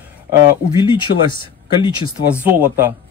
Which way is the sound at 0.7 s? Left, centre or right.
Centre.